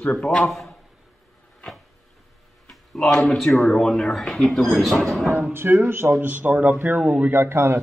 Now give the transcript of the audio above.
Strip off. A lot of material in there. Hate to waste it. Round two, so I'll just start up here where we got kind of